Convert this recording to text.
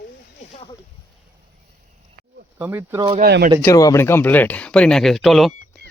તો મિત્રો, ગાય માટે ચરો આપણે કમ્પ્લીટ ભરી નાખે ટોલો.